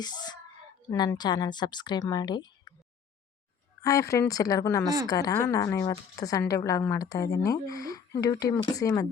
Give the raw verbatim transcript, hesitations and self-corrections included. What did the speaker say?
ನನ್ನ channel subscribe ಮಾಡಿ. Hi friends, ಎಲ್ಲರಿಗೂ ನಮಸ್ಕಾರ. ನಾನು ಇವತ್ತು ಸಂಡೇ ವ್ಲಾಗ್ ಮಾಡ್ತಾಯಿದ್ದೀನಿ. ಡ್ಯೂಟಿ ಮುಗಿಸಿ.